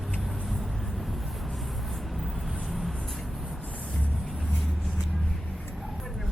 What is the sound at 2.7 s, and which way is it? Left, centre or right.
Vehicle, centre.